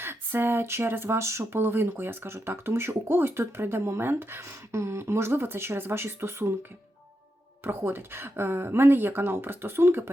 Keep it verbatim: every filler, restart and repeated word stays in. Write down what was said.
Це через вашу половинку, я скажу так, тому що у когось тут прийде момент, м, можливо, це через ваші стосунки проходить. У мене є канал про стосунки.